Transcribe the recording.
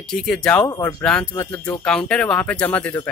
ठीक है जाओ और ब्रांच मतलब जो काउंटर है वहाँ पे जमा दे दो।